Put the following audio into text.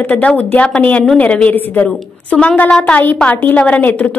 ವ್ರತದ ಉದ್ಯಾಪನೆಯನ್ನು ನೆರವೇರಿಸಿದರು. ಸುಮಂಗಲಾ ತಾಯಿ ಪಾಟೀಲ್ ಅವರ ನೇತೃತ್ವದಲ್ಲಿ.